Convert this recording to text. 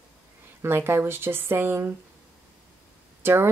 And like I was just saying, during